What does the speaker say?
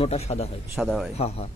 ওটা সাদা হয়। সাদা হয়। হ্যাঁ হ্যাঁ।